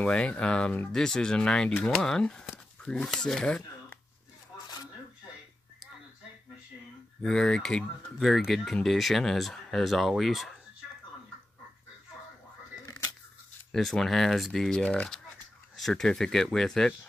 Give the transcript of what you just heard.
Anyway, this is a 91 proof set. Very good, very good condition as always. This one has the certificate with it.